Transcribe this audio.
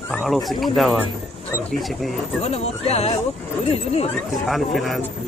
पहाड़ों से घिरा हुआ है और बीच में ये अभी फिलहाल।